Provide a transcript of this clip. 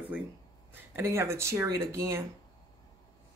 And then you have the Chariot again.